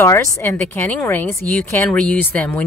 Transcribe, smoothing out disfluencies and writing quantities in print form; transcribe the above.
Jars and the canning rings, you can reuse them when